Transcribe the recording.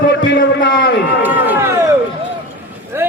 పోటీలు ఉన్నాయి.